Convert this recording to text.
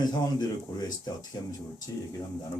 상황들을 고려했을 때 어떻게 하면 좋을지 얘기를 한번 나눠.